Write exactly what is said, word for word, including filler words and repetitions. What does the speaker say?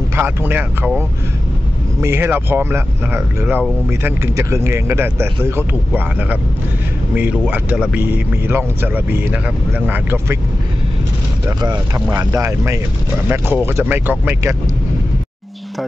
Part พวกนี้เขา มีให้เราพร้อมแล้วนะครับหรือเรามีแท่นกึ่งจะกึ่งเองก็ได้แต่ซื้อเขาถูกกว่านะครับ มีรูอัดจระบีมีร่องจระบีนะครับและงานก็ fix แล้วก็ทำงานได้ไม่แมคโครก็จะไม่ก๊อกไม่แก๊ก ถ้า